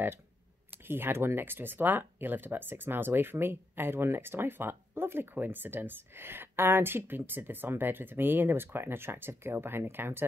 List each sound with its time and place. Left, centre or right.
0.8 s speech: right